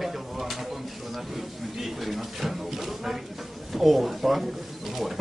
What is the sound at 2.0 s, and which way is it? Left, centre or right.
Speech, centre.